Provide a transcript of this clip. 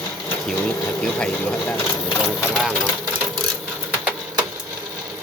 ผิวไผ่อยู่ด้านอยู่ตรงข้างล่างเนาะ